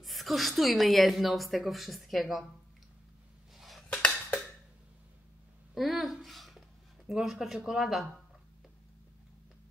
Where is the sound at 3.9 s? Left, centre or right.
Left.